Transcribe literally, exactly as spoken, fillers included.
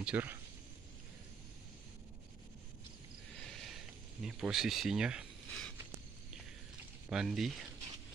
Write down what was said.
Hancur. Ini posisinya mandi.